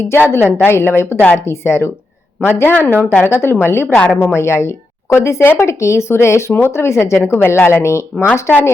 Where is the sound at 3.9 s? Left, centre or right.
Centre.